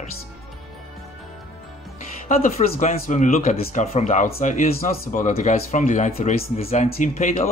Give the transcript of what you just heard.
At the first glance, when we look at this car from the outside, it is noticeable that the guys from the United Racing Design team paid a